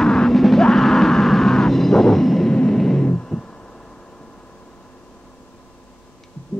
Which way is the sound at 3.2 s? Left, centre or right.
Centre.